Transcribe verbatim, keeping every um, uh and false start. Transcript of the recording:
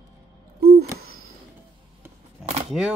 Oof. Thank you.